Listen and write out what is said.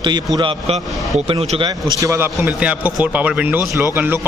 तो ये पूरा आपका ओपन हो चुका है। उसके बाद आपको मिलते हैं आपको 4 power Windows, lock unlock.